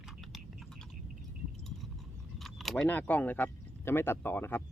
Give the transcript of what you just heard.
เอาไว้หน้ากล้องเลยครับ จะไม่ตัดต่อนะครับ